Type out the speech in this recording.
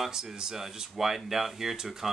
Box is just widened out here to accommodate.